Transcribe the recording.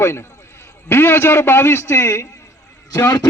2022થી જ્યારથી.